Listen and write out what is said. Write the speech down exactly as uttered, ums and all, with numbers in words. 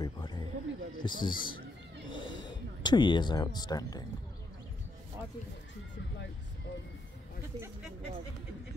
Everybody, this is two years outstanding. I've been watching some blokes on, I've seen them in the wild.